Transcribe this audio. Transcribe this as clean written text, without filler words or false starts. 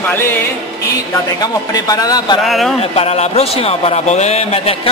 Malee y la tengamos preparada para la próxima, para poder meter.